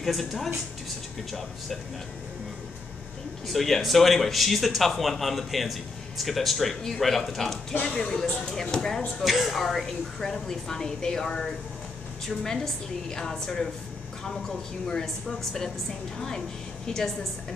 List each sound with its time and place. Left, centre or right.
0.0 s speech: centre
3.4 s a woman's voice: centre
9.2 s a woman's voice: centre
14.9 s a woman's voice: centre